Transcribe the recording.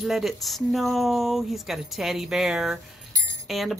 Let It Snow. He's got a teddy bear and a